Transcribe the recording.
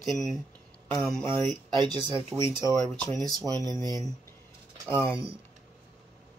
Then I just have to wait until I return this one, and then.